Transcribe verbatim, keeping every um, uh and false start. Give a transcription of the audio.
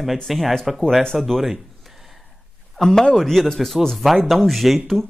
Remédio de cem reais para curar essa dor aí. A maioria das pessoas vai dar um jeito.